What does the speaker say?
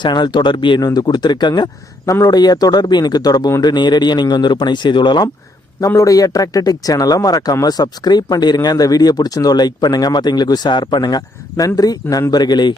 Channel தொடர்பு எண் வந்து கொடுத்துருக்காங்க. நம்மளுடைய தொடர்பு எண்ணுக்கு தொடர்பு கொண்டு நேரடியாக நீங்கள் வந்து விற்பனை செய்து கொள்ளலாம். நம்மளுடைய டிராக்டர்டெக் சேனலை மறக்காமல் சப்ஸ்கிரைப் பண்ணிடுங்க. இந்த வீடியோ பிடிச்சிருந்தோ லைக் பண்ணுங்கள், மற்றவங்களுக்கு ஷேர் பண்ணுங்கள். நன்றி நண்பர்களே.